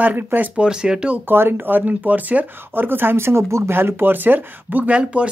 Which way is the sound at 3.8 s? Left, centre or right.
Right.